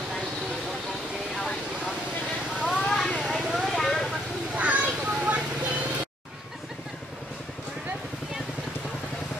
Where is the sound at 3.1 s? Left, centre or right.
Centre.